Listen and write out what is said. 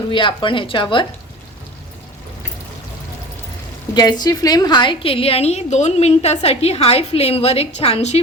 करूया आपण ह्याच्यावर. गॅसची फ्लेम हाय केली आणि 2 मिनिटासाठी हाय फ्लेमवर एक छानशी.